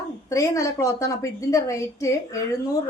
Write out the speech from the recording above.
ഇത്രയും നല്ല ക്ലോത്താണ്. അപ്പോൾ ഇതിന്റെ റേറ്റ് 700.